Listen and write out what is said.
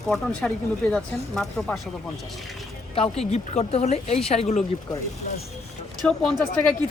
Cotton sari কিন্তু পেয়ে যাচ্ছেন মাত্র 550। কাউকে গিফট করতে হলে এই শাড়িগুলো গিফট করেন। 150 টাকা কি।